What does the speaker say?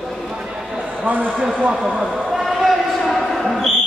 Ваня, все, Ваня.